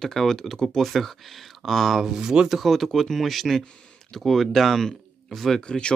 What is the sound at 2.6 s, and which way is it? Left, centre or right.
Speech, centre.